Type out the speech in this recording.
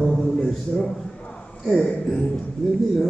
Dall'estero e nel